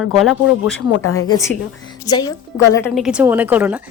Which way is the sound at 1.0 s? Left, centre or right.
Left.